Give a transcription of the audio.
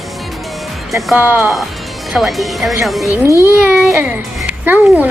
แล้วก็ สวัสดีท่านผู้ชมอย่างนี้ไงเออน้องหู